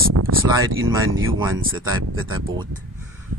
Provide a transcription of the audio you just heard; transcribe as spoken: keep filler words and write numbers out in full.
Slide in my new ones that I that I bought.